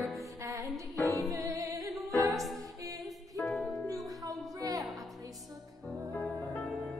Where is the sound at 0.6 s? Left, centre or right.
Centre.